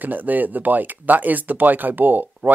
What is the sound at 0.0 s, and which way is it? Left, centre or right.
Speech, right.